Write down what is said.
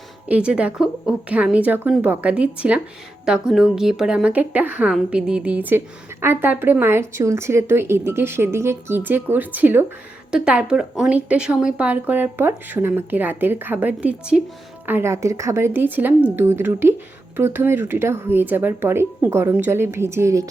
এই যে দেখো, ওকে আমি যখন বকা দিচ্ছিলাম তখন ও গিয়ে পরে আমাকে একটা হাম্পি দিয়ে দিয়েছে। আর তারপরে মায়ের চুল ছিঁড়ে তো এদিকে সেদিকে কী যে করছিল। তো তারপর অনেকটা সময় পার করার পর সোনামাকে রাতের খাবার দিচ্ছি। আর রাতের খাবার দিয়েছিলাম দুধ রুটি। প্রথমে রুটিটা হয়ে যাবার পরে গরম জলে ভিজিয়ে রেখে।